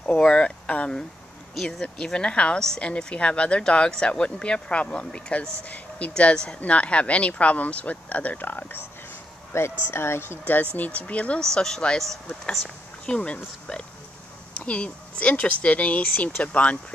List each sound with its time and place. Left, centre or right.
0.0 s speech: centre; by 8.8 s left
9.5 s speech: left
9.8 s speech: left
10.4 s speech: left
11.5 s speech: centre; by 16.3 s left